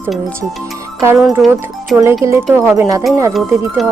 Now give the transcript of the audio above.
রয়েছি, কারণ রোদ চলে গেলে তো হবে না, তাই না? রোদে দিতে হবে।